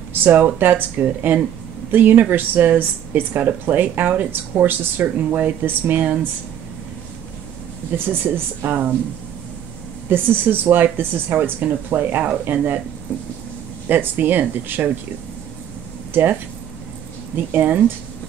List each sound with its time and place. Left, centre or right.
0.1 s speech: right
8.6 s speech: right
10.0 s speech: right
13.8 s speech: right
16.1 s speech: right
17.5 s speech: right